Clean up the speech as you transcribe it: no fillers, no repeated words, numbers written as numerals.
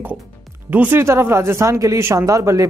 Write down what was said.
को। दूसरी तरफ राजस्थान के लिए शानदार बल्लेबाजी।